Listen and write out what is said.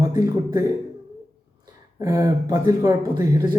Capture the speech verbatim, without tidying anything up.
বাতিল করতে বাতিল করার পথে হেঁটেছে।